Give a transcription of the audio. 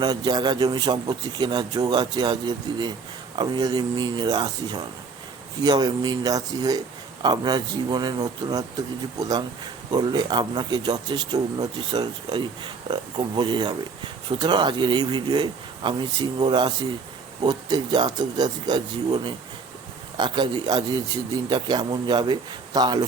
জায়গা জমি সম্পত্তি কেনার যোগ আছে আজকের দিনে। আপনি যদি মীন রাশি হন, কী হবে? মীন রাশি হয়ে আপনার জীবনে নতুনত্ব কিছু প্রদান করলে আপনাকে যথেষ্ট উন্নতি বোঝা যাবে। সুতরাং আজকের এই ভিডিওয়ে আমি সিংহ রাশির প্রত্যেক জাতক জাতিকার জীবনে একাধিক আজকের দিনটা কেমন যাবে তা আলোচনা।